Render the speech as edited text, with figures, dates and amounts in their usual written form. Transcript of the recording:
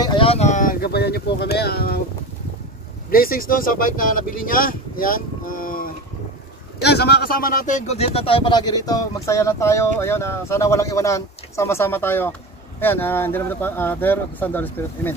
Ayan, gabayan niyo po kami. Blessings doon sa bike na nabili niya. Ayan. Ayan, sa mga kasama natin, good health na tayo palagi rito. Magsaya lang tayo. Ayan, sana walang iwanan. Sama-sama tayo. Ayan, in the name of the Father, of the Son, the Holy Spirit. Amen.